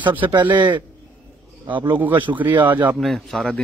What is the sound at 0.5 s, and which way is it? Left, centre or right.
Speech, right.